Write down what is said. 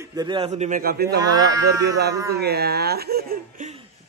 Jadi langsung di make upin sama Wak Bordir langsung ya.